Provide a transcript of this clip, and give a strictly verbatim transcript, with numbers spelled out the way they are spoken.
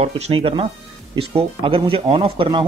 और कुछ नहीं करना। इसको अगर मुझे ऑन ऑफ करना हो।